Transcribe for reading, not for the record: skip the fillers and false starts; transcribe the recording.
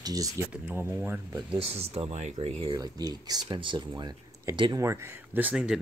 To just get the normal one, but this is the mic right here, like the expensive one. It didn't work. This thing didn't.